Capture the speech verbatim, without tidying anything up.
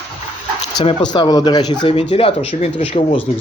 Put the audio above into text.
Це ми поставили, до речі, цей вентилятор, щоб він трішки воздух.